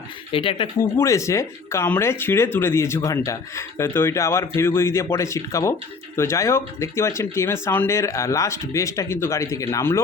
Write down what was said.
এটা একটা কুকুর এসে কামড়ে ছিঁড়ে তুলে দিয়েছে ওখানটা। তো এটা আবার ফেভিকুইক দিয়ে পরে ছিটকাবো। তো যাই হোক, দেখতে পাচ্ছেন টিএমএস সাউন্ডের লাস্ট বেসটা কিন্তু গাড়ি থেকে নামলো।